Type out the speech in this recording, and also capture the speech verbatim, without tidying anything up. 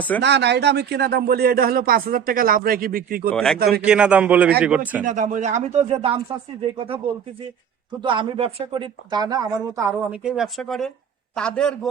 না না, এটা আমি কেনা দাম বলি, এটা হলো পাঁচ হাজার টাকা লাভ রেখে বিক্রি করতে। একদম কেনা দাম বলে বিক্রি করছেন। কেনা দাম বলে। আমি তো যে দাম চাচ্ছি, যে কথা বলতেছি, শুধু আমি ব্যবসা করি তা না, আমার মতো আরো অনেকেই ব্যবসা করে। তাদের।